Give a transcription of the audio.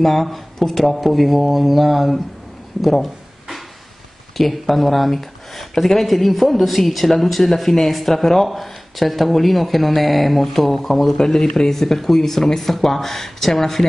Ma purtroppo vivo in una grotta panoramica. Praticamente lì in fondo sì, c'è la luce della finestra, però c'è il tavolino che non è molto comodo per le riprese, per cui mi sono messa qua, c'è una finestra.